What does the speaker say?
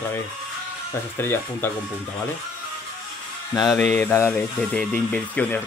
Otra vez las estrellas punta con punta, ¿vale? Nada de invenciones.